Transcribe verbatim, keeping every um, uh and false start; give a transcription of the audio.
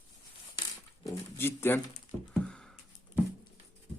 O cidden.